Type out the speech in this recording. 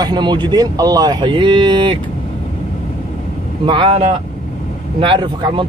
إحنا موجودين، الله يحييك. معانا نعرفك على المنطقة.